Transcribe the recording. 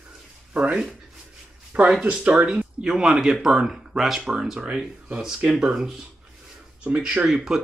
All right. Prior to starting, you don't want to get burned, rash burns, all right? Skin burns. So make sure you put